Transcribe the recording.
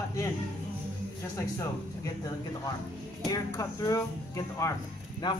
In, just like so, to get the arm. Here, cut through, get the arm. Now.